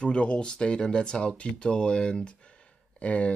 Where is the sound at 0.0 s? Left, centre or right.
Left.